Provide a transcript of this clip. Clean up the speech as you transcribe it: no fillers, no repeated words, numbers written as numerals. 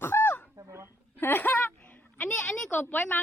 ใช่ไหมวะ อันนี้ก็ปล่อยมา